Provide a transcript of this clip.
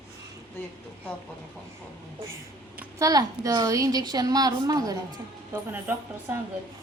एक तर तापानं कोण कोण. चला, इंजेक्शन मारून माघारी चला. दवाखान्यात डॉक्टर सांगत.